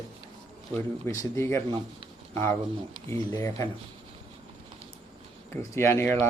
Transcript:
ഒരു വിശദീകരണം ആകുന്നു ഈ ലേഖനം. ക്രിസ്ത്യാനികളായ.